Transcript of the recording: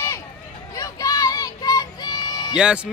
You got it, Kenzie! Yes,